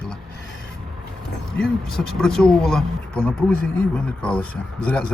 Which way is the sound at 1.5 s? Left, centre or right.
Centre.